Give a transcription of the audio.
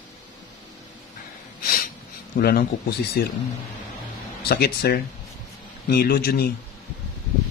Wala nang kuko si sir. Sakit, sir. Ngilo dyan eh.